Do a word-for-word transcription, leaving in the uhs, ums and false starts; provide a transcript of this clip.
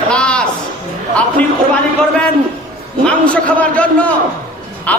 ইখলাস। আপনি কোরবানি করবেন মাংস খাবার জন্য।